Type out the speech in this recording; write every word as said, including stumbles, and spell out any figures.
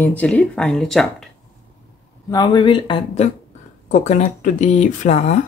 Green chili finely chopped. Now we will add the coconut to the flour.